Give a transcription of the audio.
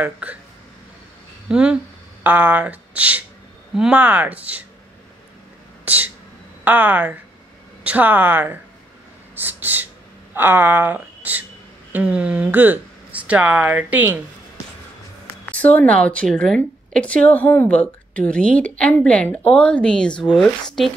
Arc, N, arch, march, Ch, R, char, St, arch, ng, starting. So now children, it's your homework to read and blend all these words. Take